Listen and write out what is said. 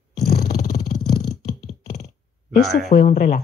Eso fue un relajo.